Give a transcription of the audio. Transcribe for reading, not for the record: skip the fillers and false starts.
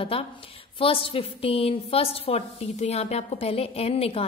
था first 15, first 40, तो यहाँ पे आपको पहले n निकालना।